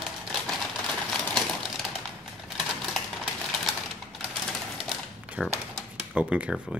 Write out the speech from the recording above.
Open carefully.